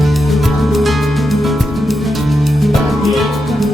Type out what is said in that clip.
(no speech)